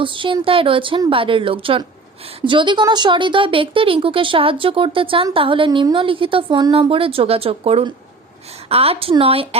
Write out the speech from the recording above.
দুশ্চিন্তায় রয়েছেন বাড়ির লোকজন। যদি কোনো সহৃদয় ব্যক্তি রিঙ্কুকে সাহায্য করতে চান, তাহলে নিম্নলিখিত ফোন নম্বরে যোগাযোগ করুন: 89।